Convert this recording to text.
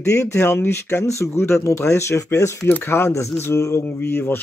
D-Tern nicht ganz so gut, hat nur 30 FPS, 4K und das ist so irgendwie wahrscheinlich.